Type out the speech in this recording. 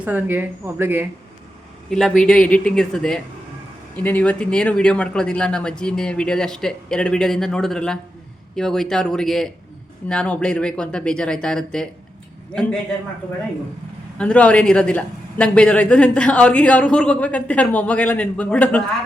ನನಗೆ ಒಬ್ಳಿಗೆ ಇಲ್ಲ, video editing ಇರ್ತದೆ. ಇನ್ನೇನು ಇವತ್ತಿನ್ನೇನು ವೀಡಿಯೋ ಮಾಡ್ಕೊಳ್ಳೋದಿಲ್ಲ. ನಮ್ಮ ಅಜ್ಜಿನೇ ವೀಡಿಯೋದೇ ಅಷ್ಟೇ. ಎರಡು ವೀಡಿಯೋದಿಂದ ನೋಡಿದ್ರಲ್ಲ. ಇವಾಗ ಹೋಯ್ತಾ ಅವ್ರ ಊರಿಗೆ, ನಾನು ಒಬ್ಬಳೇ ಇರಬೇಕು ಅಂತ ಬೇಜಾರಾಯ್ತಾ ಇರುತ್ತೆ. ಬೇಜಾರು ಮಾಡ್ಕೋಬೇಡ ಇವು. ಅಂದರೂ ಅವ್ರೇನು ಇರೋದಿಲ್ಲ, ನಂಗೆ ಬೇಜಾರಾಯ್ತದೆ ಅಂತ. ಅವ್ರಿಗೆ ಅವ್ರ ಊರಿಗೆ ಹೋಗ್ಬೇಕಂತೆ, ಅವ್ರ ಮೊಮ್ಮಗೆಲ್ಲ ನೆನ್ಪು ಬಂದ್ಬಿಡೋದು.